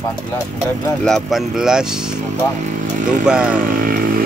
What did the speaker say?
18, 19 18 lubang. Lubang.